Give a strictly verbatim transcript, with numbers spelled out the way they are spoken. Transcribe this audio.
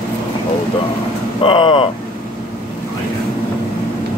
Hold on. Oh.